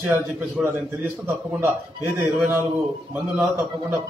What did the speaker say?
చేయాలని చెప్పేసి కూడా నేను తెలియజేస్తూ, తప్పకుండా ఏదైతే 24 మంది ఉన్నారో తప్పకుండా.